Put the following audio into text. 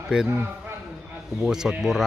เป็น อุโบสถโบราณ